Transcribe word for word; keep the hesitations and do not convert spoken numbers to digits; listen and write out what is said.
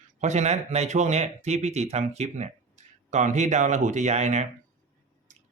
เพราะฉะนั้นในช่วงนี้ที่พี่ติทำคลิปเนี่ย ก่อนที่ดาวราหูจะย้ายนะ